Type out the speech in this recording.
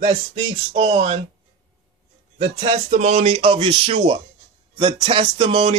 That speaks on the testimony of Yeshua. The testimony.